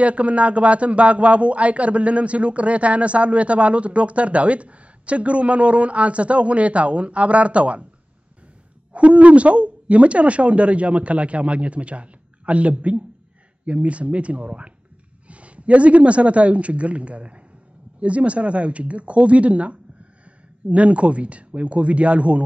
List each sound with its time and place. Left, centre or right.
0.0 s speech: right
8.9 s a woman's voice: right